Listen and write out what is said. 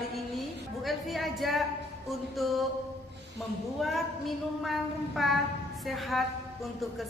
Ini Bu Elvi ajak untuk membuat minuman rempah sehat untuk kesehatan.